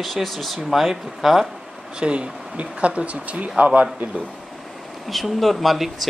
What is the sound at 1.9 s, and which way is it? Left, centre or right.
Speech, right.